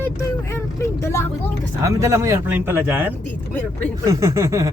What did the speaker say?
Ito yung airplane. Dala ko. Ah, may dala mo yung airplane pala dyan? Dito may airplane pa.